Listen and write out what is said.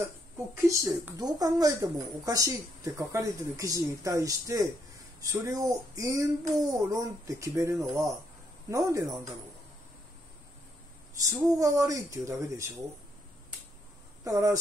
こう記事でどう考えてもおかしいって書かれてる記事に対して、それを陰謀論って決めるのはなんでなんだろう。都合が悪いっていうだけでしょ。だから。